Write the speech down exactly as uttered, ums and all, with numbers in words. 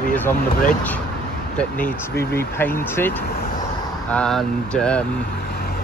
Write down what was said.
Areas on the bridge that need to be repainted, and um,